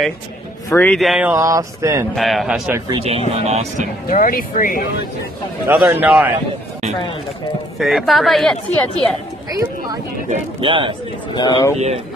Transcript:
Free Daniel Austin. Yeah, hashtag free Daniel and Austin. They're already free. No, they're not. Friend, okay. Fake friend. Baba, yeah, Tia, Tia. Are you vlogging again? Yeah. No. Yeah.